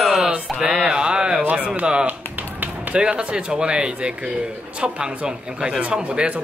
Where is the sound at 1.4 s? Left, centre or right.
Right.